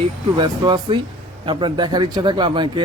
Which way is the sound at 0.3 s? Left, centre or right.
Centre.